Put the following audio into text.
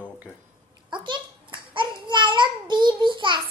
Okay. Okay, और लालो बीबी का।